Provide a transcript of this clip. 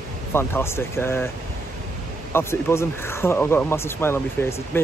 Fantastic. Absolutely buzzing. I've got a massive smile on my face. It's